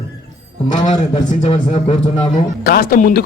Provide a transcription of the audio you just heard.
అమ్మవారిని దర్శించవలసిందిగా కోరుతున్నాము. కాస్త ముందుకు.